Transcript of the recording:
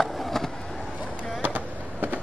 Okay.